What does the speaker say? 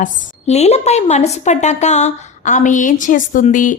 లీలపై మనసు పడ్డాక ఆమె ఏం చేస్తుంది?